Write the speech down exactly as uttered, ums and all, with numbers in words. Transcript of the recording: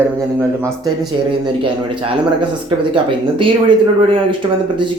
വരുമ്പോൾ ഞാൻ നിങ്ങളുടെ മസ്റ്റായിട്ട് ഷെയർ ചെയ്യുന്നതായിരിക്കും. അതിനുവേണ്ടി ചാനൽ മറക്കാൻ സബ്സ്ക്രൈബ് ചെയ്തേക്കുക. അപ്പോൾ ഇന്നത്തെ ഈ ഒരു വീഡിയോത്തിലോട് വീഡിയോ നിങ്ങൾക്ക് ഇഷ്ടമെന്ന് പ്രതീക്ഷിക്കുന്നു.